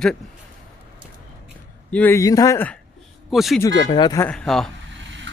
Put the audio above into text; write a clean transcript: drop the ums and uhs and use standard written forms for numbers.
镇，因为银滩过去就叫白沙滩啊。